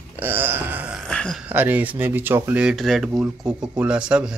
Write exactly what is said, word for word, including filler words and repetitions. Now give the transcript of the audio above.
अरे इसमें भी chocolate, Red Bull, Coca Cola सब है।